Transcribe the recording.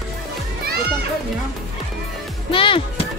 Na.